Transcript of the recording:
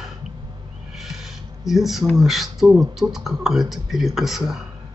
Единственное, что вот тут какая-то перекоса.